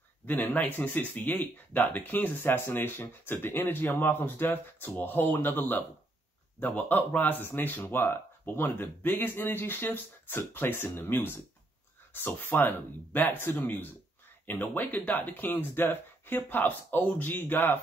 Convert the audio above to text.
Then in 1968, Dr. King's assassination took the energy of Malcolm's death to a whole nother level. There were uprisings nationwide, but one of the biggest energy shifts took place in the music. So finally, back to the music. In the wake of Dr. King's death, hip-hop's OG.